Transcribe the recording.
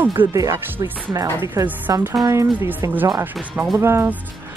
How good they actually smell, because sometimes these things don't actually smell the best.